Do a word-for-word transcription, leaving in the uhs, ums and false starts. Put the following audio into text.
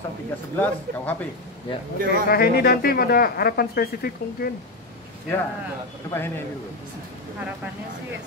tiga sebelas K U H P. Ya. Oke, Kak Heni dan tim ada harapan spesifik mungkin? Ya, coba Heni dulu. Harapannya sih.